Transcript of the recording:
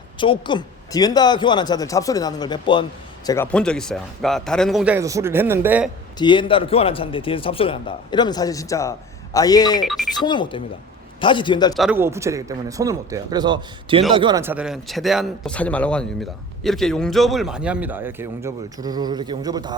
조금 뒤엔다 교환한 차들 잡소리 나는 걸 몇 번 제가 본 적 있어요. 그러니까 다른 공장에서 수리를 했는데 뒤엔다를 교환한 차인데 뒤에서 잡소리 난다 이러면 사실 진짜 아예 손을 못 댑니다. 다시 뒤엔다를 자르고 붙여야 되기 때문에 손을 못 대요. 그래서 뒤엔다 교환한 차들은 최대한 사지 말라고 하는 이유입니다. 이렇게 용접을 많이 합니다. 이렇게 용접을 주르르 이렇게 용접을 다.